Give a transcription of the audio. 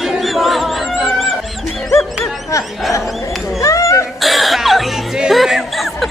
That's how we do it.